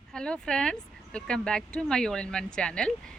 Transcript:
Hello friends, welcome back to my all in one channel.